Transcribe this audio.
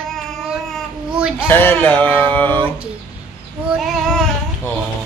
Wood. Hello. Wood. Oh.